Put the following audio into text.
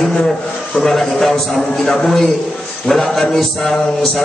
Kung wala ikaw sa among kinabuhi, wala kami sang.